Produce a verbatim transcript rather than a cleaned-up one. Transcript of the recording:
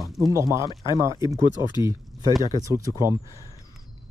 Um nochmal einmal eben kurz auf die Feldjacke zurückzukommen.